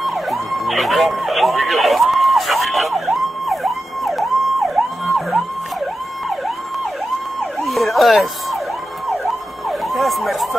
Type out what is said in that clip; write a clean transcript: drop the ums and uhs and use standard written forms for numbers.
He hit us. That's messed up.